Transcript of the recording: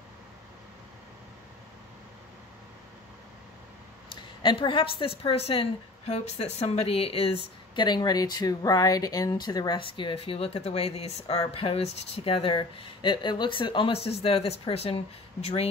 And perhaps this person hopes that somebody is getting ready to ride into the rescue. If you look at the way these are posed together, it looks almost as though this person dreams.